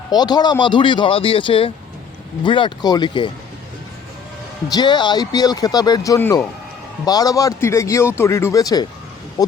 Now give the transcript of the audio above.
অধরা মাধুরী ধরা দিয়েছে বিরাট কোহলিকে। যে আইপিএল খেতাবের জন্য বারবার তীরে গিয়েও তরি ডুবেছে।